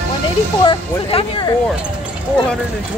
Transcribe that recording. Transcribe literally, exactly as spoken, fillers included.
one eighty-four. one eighty-four. four hundred.